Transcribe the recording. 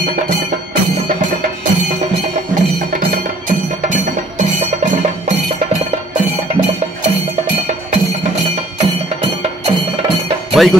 വൈകുന്നേരം.